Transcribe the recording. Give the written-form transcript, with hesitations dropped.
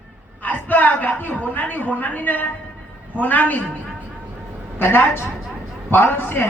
આજ તો આ ગાદી હોનાની, હોનાની ને હોનાની કદાચ પાળશે.